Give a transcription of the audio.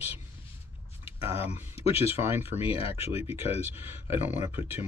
Which is fine for me actually, because I don't want to put too